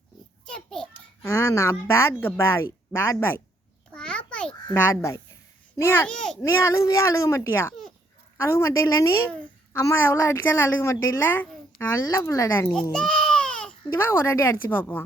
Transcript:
நான் bad boy, bad boy, bad boy. நீ அழுகுவியா, அழுக மாட்டியா? அழுக மாட்டே இல்லை நீ? அம்மா எவ்வளோ அடித்தாலும் அழுக மாட்டே இல்லை? நல்ல புள்ளடா நீ. இங்கே வா, ஒரு அடி அடித்து பார்ப்போம்.